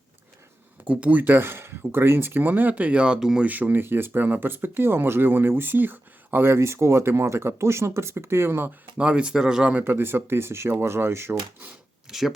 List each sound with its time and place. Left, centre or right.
0.9 s speech: centre
3.4 s speech: right
9.0 s speech: centre
9.7 s speech: right
12.0 s speech: centre